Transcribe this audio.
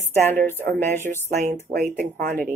Standards or measures length, weight, and quantity.